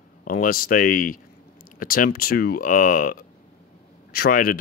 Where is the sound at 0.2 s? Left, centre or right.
Left.